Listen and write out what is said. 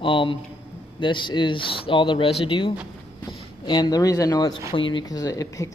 This is all the residue, and the reason I know it's clean because it picked